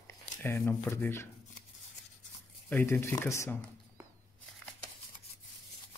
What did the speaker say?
É não perder a identificação.